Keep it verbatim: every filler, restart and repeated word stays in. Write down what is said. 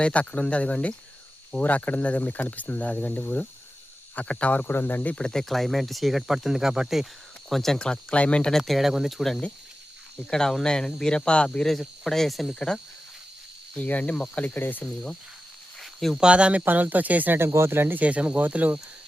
అయితే అక్కడ ఉంది, అదిగోండి ఊరు అక్కడ ఉంది, అది మీకు కనిపిస్తుంది, అదిగోండి ఊరు. అక్కడ టవర్ కూడా ఉందండి. ఇప్పుడైతే క్లైమేట్ చీకటి పడుతుంది కాబట్టి కొంచెం క్లైమేట్ అనేది తేడాగా ఉంది చూడండి. ఇక్కడ ఉన్నాయండి బీరప బీర కూడా వేసాం ఇక్కడ. ఇవ్వండి మొక్కలు ఇక్కడ వేసాం. ఇగో ఈ ఉపాధి హామీ పనులతో చేసినట్టు గోతులు అండి చేసాము గోతులు.